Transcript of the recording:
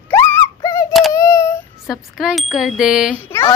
Subscribe कर दे।